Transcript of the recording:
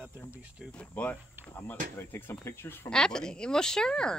Out there and be stupid. But can I take some pictures from my buddy? Well, sure.